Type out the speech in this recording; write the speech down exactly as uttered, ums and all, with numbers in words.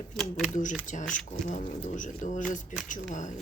Бо дуже тяжко вам, дуже-дуже співчуваю.